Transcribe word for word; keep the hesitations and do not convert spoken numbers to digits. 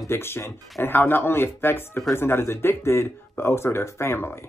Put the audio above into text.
Addiction and how it not only affects the person that is addicted, but also their family.